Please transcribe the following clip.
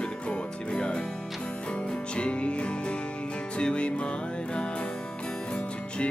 Through the chords, here we go. G to E minor to G.